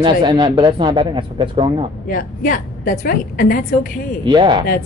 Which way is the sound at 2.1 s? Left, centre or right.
Left.